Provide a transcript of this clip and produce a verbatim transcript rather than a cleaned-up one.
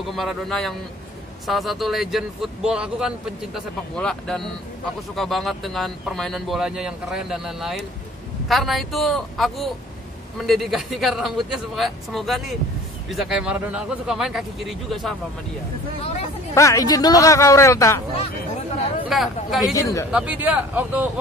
Maradona yang salah satu legend football. Aku kan pencinta sepak bola dan aku suka banget dengan permainan bolanya yang keren dan lain-lain. Karena itu aku mendedikasikan rambutnya semoga, semoga nih bisa kayak Maradona. Aku suka main kaki kiri juga sama sama dia. Pak, izin dulu nggak ke Aurel, tak? Enggak, enggak izin, izin nggak? Tapi dia waktu.